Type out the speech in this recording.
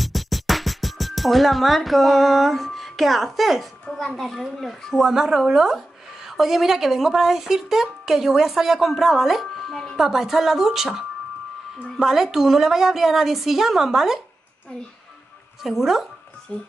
Hola, Marcos. ¿Qué haces? Jugando a Roblox. ¿Jugando a Roblox? Oye, mira, que vengo para decirte que yo voy a salir a comprar, ¿vale? Vale. Papá está en la ducha. Vale. ¿Vale? Tú no le vayas a abrir a nadie si llaman, ¿vale? Vale. ¿Seguro? Sí.